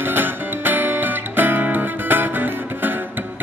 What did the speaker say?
(no speech)